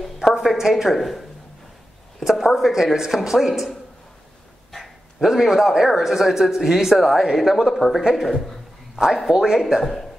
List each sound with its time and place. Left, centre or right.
0.0 s a sound: centre
0.6 s speech: centre
0.8 s speech: centre
2.2 s speech: centre
5.2 s speech: centre
7.7 s speech: centre
8.1 s speech: centre
9.0 s speech: right
9.3 s speech: centre